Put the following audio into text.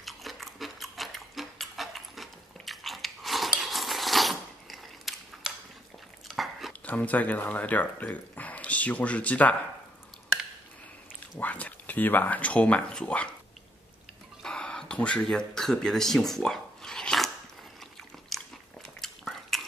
咱们再给它来点这个西红柿鸡蛋，哇，这一碗超满足啊，同时也特别的幸福啊。